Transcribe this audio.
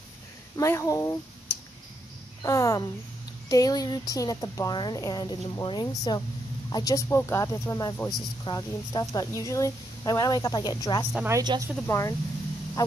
My whole daily routine at the barn and in the morning. So I just woke up, that's why my voice is groggy and stuff, but usually when I wake up I get dressed. I'm already dressed for the barn. I